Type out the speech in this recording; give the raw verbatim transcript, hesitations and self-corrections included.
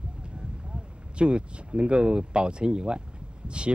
就能够保存以外，其。